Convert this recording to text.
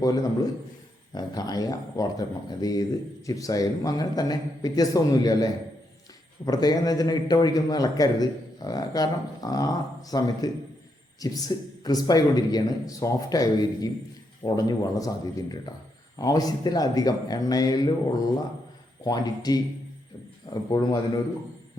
പോലെ നമ്മൾ കായ വറുത്തിടണം. അത് ഏത് ചിപ്സായാലും അങ്ങനെ തന്നെ, വ്യത്യസ്തമൊന്നുമില്ല അല്ലേ. പ്രത്യേകം എന്താ വെച്ചിട്ടുണ്ടെങ്കിൽ ഇട്ട വഴിക്കൊന്നും ഇളക്കരുത്. കാരണം ആ സമയത്ത് ചിപ്സ് ക്രിസ്പായിക്കൊണ്ടിരിക്കുകയാണ്, സോഫ്റ്റായിരിക്കും, ഉടഞ്ഞു പോകാനുള്ള സാധ്യതയുണ്ട് കേട്ടോ. ആവശ്യത്തിലധികം എണ്ണയിൽ ഉള്ള ക്വാണ്ടിറ്റി എപ്പോഴും അതിനൊരു